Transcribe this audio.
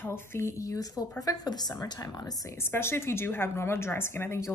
Healthy, youthful, perfect for the summertime, honestly. Especially if you do have normal dry skin, I think you'll